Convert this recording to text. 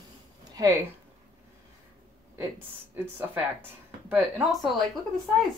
Hey, it's a fact. But, and also, like, look at the size.